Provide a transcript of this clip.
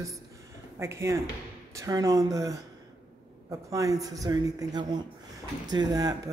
I can't turn on the appliances or anything. I won't do that, but.